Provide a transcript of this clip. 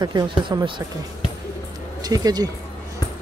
सकें, उसे समझ सकें। ठीक है जी।